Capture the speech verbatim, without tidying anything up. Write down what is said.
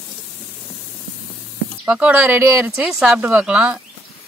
Pakoda ready ஆயிருச்சு. சாப்பிட்டு பார்க்கலாம்.